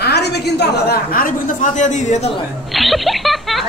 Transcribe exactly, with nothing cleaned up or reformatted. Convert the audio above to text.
আরিবে কিন্তু আলাদা, আরিবে কিন্তু ফাতিয়া দিয়ে দিয়ে তাহলে।